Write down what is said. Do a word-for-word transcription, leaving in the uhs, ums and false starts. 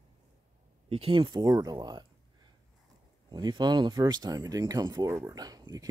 He came forward a lot. When he fought him the first time, he didn't come forward. When he came